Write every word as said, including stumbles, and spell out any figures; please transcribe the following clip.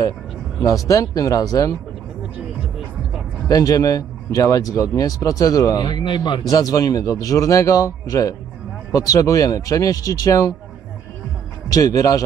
Następnym razem będziemy działać zgodnie z procedurą. Jak najbardziej. Zadzwonimy do dyżurnego, że potrzebujemy przemieścić się, czy wyraża